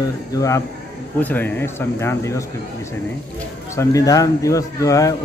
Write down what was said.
जो आप पूछ रहे हैं संविधान दिवस के विषय में, संविधान दिवस जो है।